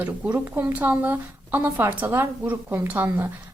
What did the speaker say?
Grup Komutanlığı, Anafartalar Grup Komutanlığı.